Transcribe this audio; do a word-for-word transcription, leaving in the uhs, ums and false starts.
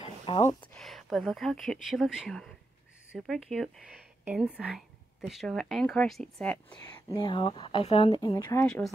Out. But look how cute she looks. She looks super cute inside the stroller and car seat set. Now, I found it in the trash. It was